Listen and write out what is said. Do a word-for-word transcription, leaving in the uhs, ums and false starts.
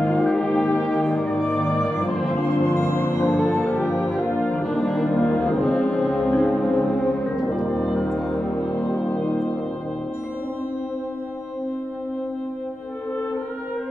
(no speech)